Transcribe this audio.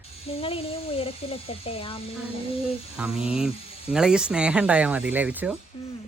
നിങ്ങൾ ഇനിയും ഉയരത്തിലെത്തട്ടെ. ആമീൻ. അമീൻ. നിങ്ങളെ ഈ സ്നേഹം ഉണ്ടായാൽ മതി അല്ലേ വിച്ചു?